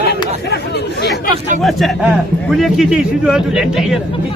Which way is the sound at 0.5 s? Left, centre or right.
Left.